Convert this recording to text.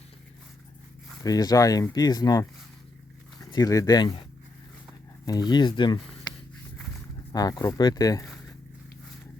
Приїжджаємо пізно, цілий день їздимо, а кропити.